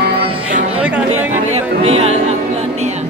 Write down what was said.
අර කල්ලන් කුඩේ අහුලන්නේ එයා.